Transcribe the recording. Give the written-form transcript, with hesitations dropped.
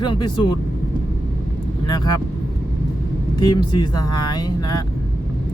รื่องพิสูจน์ นะครับ ทีมสี่สหายนะ